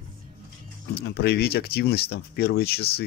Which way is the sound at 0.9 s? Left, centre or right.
Left.